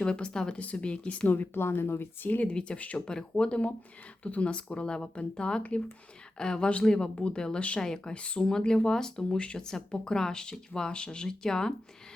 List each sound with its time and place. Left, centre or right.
0.0 s speech: centre
1.5 s speech: left
2.4 s speech: left
3.1 s speech: centre